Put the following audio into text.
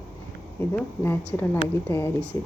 ಇದು ನ್ಯಾಚುರಲ್ ಆಗಿ ತಯಾರಿಸಿದ.